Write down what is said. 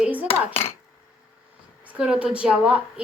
I zobaczę. Skoro to działa.